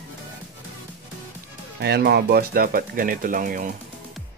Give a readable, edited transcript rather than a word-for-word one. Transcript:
Ayan mga boss, dapat ganito lang yung